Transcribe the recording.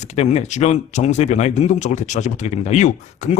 때문에 주변 정세 변화에 능동적으로 대처하지 못하게 됩니다. 이후